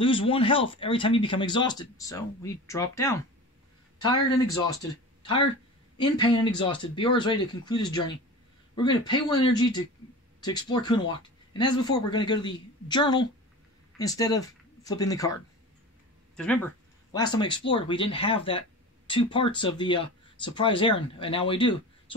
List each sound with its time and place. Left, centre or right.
0.0 s speech: centre
16.3 s speech: centre